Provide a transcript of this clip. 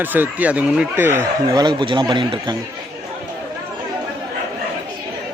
சதுர்த்தி அதை முன்னிட்டு இங்கே விளக்கு பூஜைலாம் பண்ணிகிட்டு இருக்காங்க.